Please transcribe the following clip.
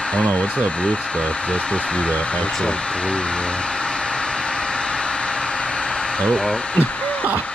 I don't know, what's that blue stuff? Is that supposed to be the actual It's like glue, yeah. Oh. Oh.